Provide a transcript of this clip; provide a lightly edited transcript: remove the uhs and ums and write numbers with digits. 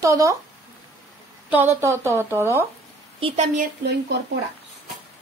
Todo, todo, todo, todo, todo. Y también lo incorporamos.